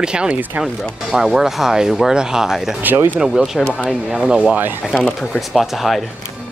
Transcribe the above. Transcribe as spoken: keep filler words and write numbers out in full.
Counting, he's counting, bro. All right, where to hide, where to hide. Joey's in a wheelchair behind me. I don't know why. I found the perfect spot to hide.